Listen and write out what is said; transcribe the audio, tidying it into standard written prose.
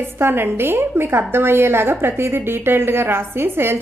ఇస్తానండి, మీకు అర్థమయ్యేలాగా ప్రతిదీ డీటెయిల్డ్గా రాసి సేల్.